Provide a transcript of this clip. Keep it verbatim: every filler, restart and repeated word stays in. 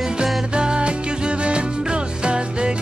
Es verdad que llueven rosas de.